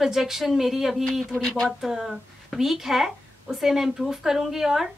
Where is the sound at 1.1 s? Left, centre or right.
Centre.